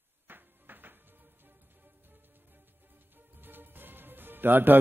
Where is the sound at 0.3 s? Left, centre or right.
Right.